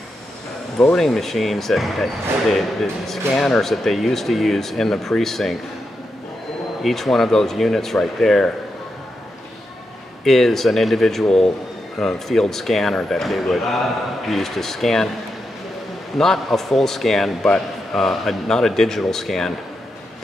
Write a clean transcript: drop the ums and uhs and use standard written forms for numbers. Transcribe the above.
Voting machines that the scanners that they used to use in the precinct, each one of those units right there is an individual field scanner that they would use to scan, not a full scan, but not a digital scan.